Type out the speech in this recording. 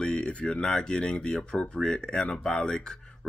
If you're not getting the appropriate anabolic